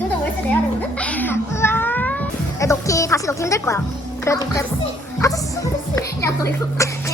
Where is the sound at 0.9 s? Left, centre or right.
Centre.